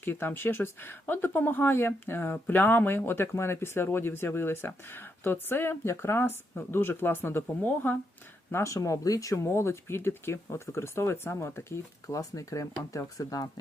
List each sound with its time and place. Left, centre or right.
0.0 s speech: left
8.5 s speech: left
9.3 s speech: left
12.0 s speech: left